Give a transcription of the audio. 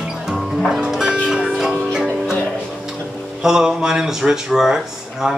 Hello, my name is Rich Rohrich, and I'm